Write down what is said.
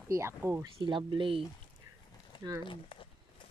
Ako, si Lovely. Yan.